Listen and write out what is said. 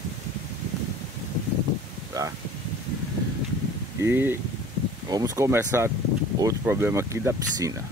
Tá? E vamos começar outro problema aqui da piscina.